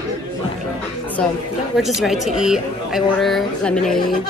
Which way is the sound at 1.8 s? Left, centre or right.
Centre.